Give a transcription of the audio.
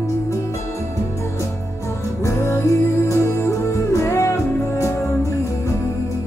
Will you remember me?